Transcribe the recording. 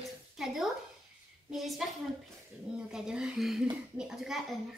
Cadeaux. Mais j'espère qu'ils vont te plaire, nos cadeaux. Mais en tout cas, merci.